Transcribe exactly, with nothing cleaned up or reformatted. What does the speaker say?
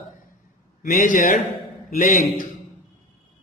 Measured length.